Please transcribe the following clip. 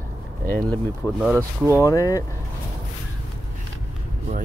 And let me put another screw on it. Right.